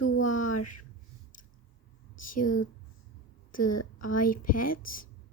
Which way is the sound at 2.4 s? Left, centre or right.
Left.